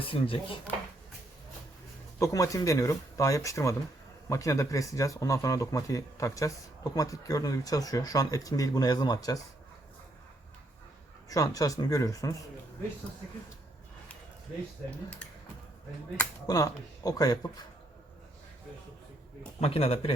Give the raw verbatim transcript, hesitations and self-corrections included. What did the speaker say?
Silinecek. Dokunmatiğimi deniyorum. Daha yapıştırmadım. Makinede presleyeceğiz. Ondan sonra dokunmatiği takacağız. Dokunmatik gördüğünüz gibi çalışıyor. Şu an etkin değil. Buna yazılım atacağız. Şu an çalıştığını görüyorsunuz. beş yüz sekiz beş yüz elli elli beş. Buna oka yapıp makinede pres.